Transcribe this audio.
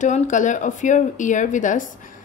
Tone color of your ear with us.